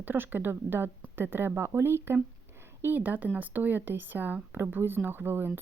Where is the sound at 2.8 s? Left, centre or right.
Right.